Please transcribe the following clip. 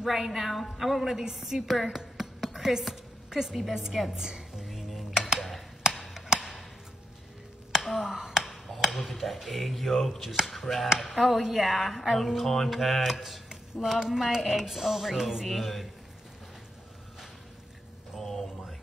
Right now. I want one of these super crispy biscuits. Lean in, get that. Oh. Oh, look at that egg yolk just crack. Oh yeah. I on contact. Love my eggs over easy. Good. Oh my